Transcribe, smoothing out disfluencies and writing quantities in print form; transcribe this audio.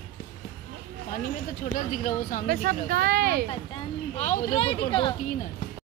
पानी में तो छोटा दिख रहा है, वो सामने दिख सब रहा है। गए। पता नहीं। वो देखो ऊपर दो तीन है।